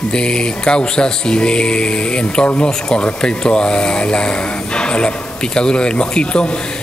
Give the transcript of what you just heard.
De causas y de entornos con respecto a la picadura del mosquito.